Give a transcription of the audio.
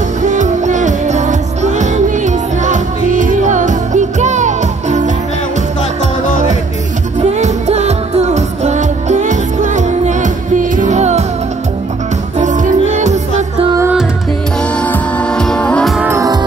Aprenderás de mis latidos. ¿Y qué? Me gusta todo de ti. De todas tus partes, cuál decido. Es que me gusta todo de ti.